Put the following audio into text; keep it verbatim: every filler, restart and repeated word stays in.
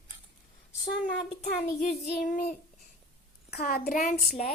Sonra bir tane yüz yirmi K dirençle.